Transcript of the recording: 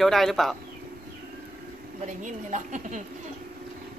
ยวได้หรือเปล่า บ่ได้ยินพี่น้อง